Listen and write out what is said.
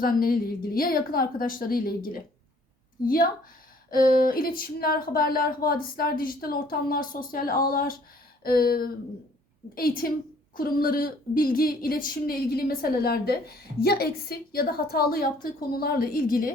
Kuzenleriyle ilgili, ya yakın arkadaşlarıyla ilgili, ya iletişimler, haberler, havadisler, dijital ortamlar, sosyal ağlar, eğitim kurumları, bilgi, iletişimle ilgili meselelerde ya eksik ya da hatalı yaptığı konularla ilgili.